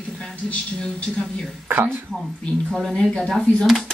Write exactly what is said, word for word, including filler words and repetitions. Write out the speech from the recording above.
Advantage to, to come here. Cut. Kein Pomp, wie ihn Colonel Gaddafi sonst.